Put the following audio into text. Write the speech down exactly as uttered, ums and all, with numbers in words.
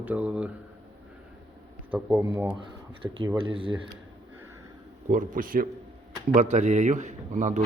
В такому, в такій валізі корпусі батарею. Вона дуже